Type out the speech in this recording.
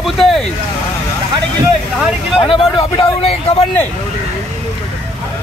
පුතේ. 10 කිලෝ එක 10 කිලෝ. අන බඩු අපිට අහුනේ කපන්නේ.